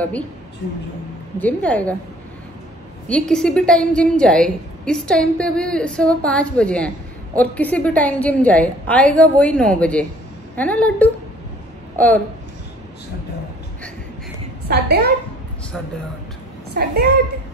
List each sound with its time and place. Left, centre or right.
1.4 s a woman's voice: centre
3.1 s a woman's voice: centre
14.7 s a woman's voice: right
16.7 s a woman's voice: right